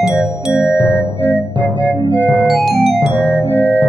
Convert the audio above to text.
(no speech)